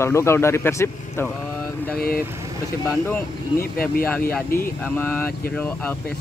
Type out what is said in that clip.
Kalau dari Persib, tahu? Dari Persib Bandung ini Ferdi Haryadi sama Ciro Alves.